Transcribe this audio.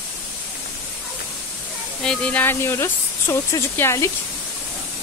Evet, ilerliyoruz. Çoluk çocuk geldik.